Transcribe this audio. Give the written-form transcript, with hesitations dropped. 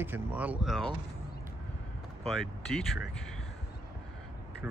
Lincoln Model L by Dietrich.